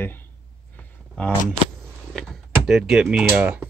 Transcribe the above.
Did get me a